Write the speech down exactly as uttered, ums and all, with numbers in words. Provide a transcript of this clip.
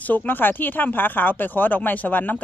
ศุกร์เนาะค่ะที่ถ้ำผาขาวไปขอดอกไม้สวรรค์นำ